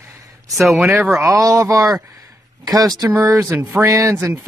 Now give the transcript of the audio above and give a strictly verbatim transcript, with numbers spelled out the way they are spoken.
So whenever all of our customers and friends and